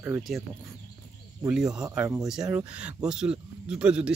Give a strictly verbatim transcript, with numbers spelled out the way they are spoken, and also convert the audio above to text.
আৰু এতিয়া পুলি অহা আৰম্ভ হৈছে। আৰু গছজোপা যদি।